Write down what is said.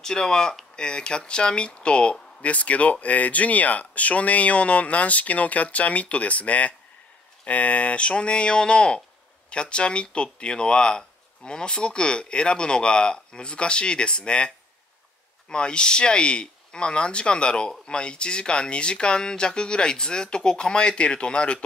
こちらは、キャッチャーミットですけど、ジュニア少年用の軟式のキャッチャーミットですね。少年用のキャッチャーミットっていうのはものすごく選ぶのが難しいですね。まあ1試合、まあ何時間だろう、まあ1時間2時間弱ぐらいずっとこう構えているとなると、